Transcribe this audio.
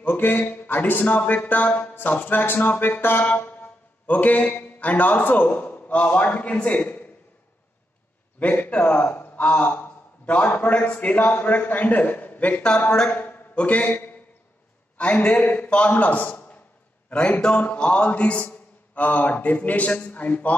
Okay, addition of vector, subtraction of vector. Okay, and also what we can say, vector, dot product, scalar product and vector product. Okay, and their formulas. Write down all these definitions and formulas.